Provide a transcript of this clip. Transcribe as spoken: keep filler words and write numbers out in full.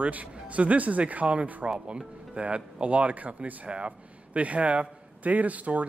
So this is a common problem that a lot of companies have. They have data stored.